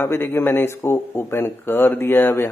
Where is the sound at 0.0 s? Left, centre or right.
Left.